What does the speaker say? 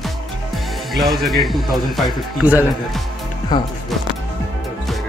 Gloves again 2550. 2000. हाँ.